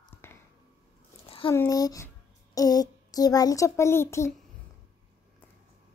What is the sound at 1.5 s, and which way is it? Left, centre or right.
A woman's voice, centre.